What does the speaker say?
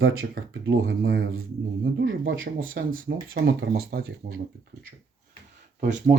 Датчиках підлоги ми, ну, не дуже бачимо сенс, але в цьому термостаті їх можна підключити. Тобто можна.